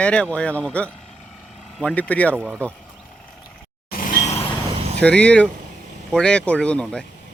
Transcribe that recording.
നേരെ പോയാൽ നമുക്ക് വണ്ടിപ്പെരിയാർ പോകാം കേട്ടോ. ചെറിയൊരു പുഴയൊക്കെ ഒഴുകുന്നുണ്ടേ.